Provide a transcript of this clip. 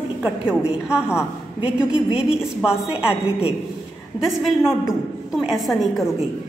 इकट्ठे हो गए। हाँ हाँ, वे क्योंकि वे भी इस बात से एग्री थे। This will not do, तुम ऐसा नहीं करोगे।